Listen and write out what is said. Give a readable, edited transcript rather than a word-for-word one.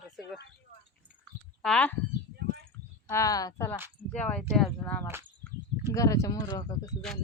सगळं. हा हा, चला, जेवायचंय अजून आम्हाला. घराच्या मोर का कसं झालं.